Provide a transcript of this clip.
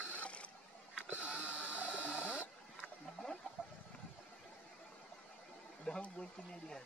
Don't go to.